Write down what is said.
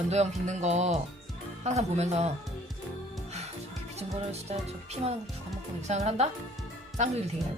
전도연 빚는 거 항상 보면서 하, 저렇게 빚은 거를 진짜 저 피 많은 거 누가 먹고 이상을 한다? 쌍둥이를 되게 잘.